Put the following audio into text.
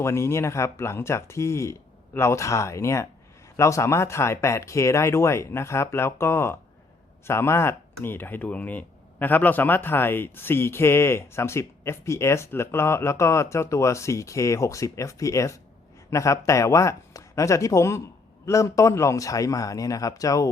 ตัวนี้เนี่ยนะครับหลังจากที่เราถ่ายเนี่ย เราสามารถถ่าย 8K ได้ด้วยนะครับ แล้วก็ สามารถนี่เดี๋ยวให้ดูตรงนี้นะครับ เราสามารถถ่าย 4K 30 fps แล้วก็เจ้าตัว 4K 60 fps นะครับ แต่ว่าหลังจากที่ผมเริ่มต้นลองใช้มาเนี่ยนะครับ เจ้า